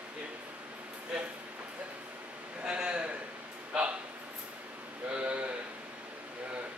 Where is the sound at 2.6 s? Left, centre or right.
Right.